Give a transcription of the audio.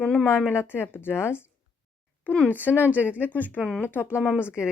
Burnu marmelatı yapacağız. Bunun için öncelikle kuşburnunu toplamamız gerekiyor.